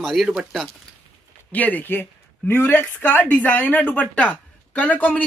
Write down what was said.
हमारी दुपट्टा। ये देखिए न्यूरेक्स का डिजाइनर दुपट्टा, कलर कॉम्बिनेशन।